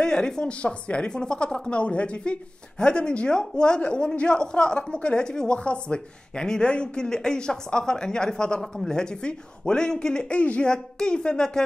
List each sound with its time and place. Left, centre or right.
0.0 s a woman's voice: centre